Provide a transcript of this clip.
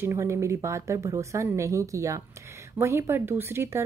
जिन्होंने मेरी बात पर भरोसा नहीं किया। वहीं पर दूसरी तरफ।